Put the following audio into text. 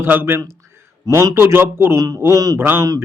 থাকবেন। মন্ত্র জপ করুন ওং ভ্রাম।